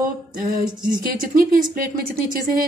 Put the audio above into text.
ये जितनी भी इस प्लेट में जितनी चीज़ें हैं।